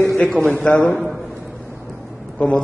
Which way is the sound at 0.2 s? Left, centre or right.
Left.